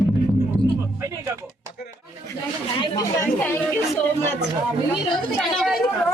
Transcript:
Thank you so much.